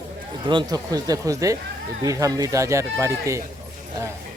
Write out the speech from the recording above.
গ্রন্থ খুঁজতে খুঁজতে বীরহাম্বির রাজার বাড়িতে।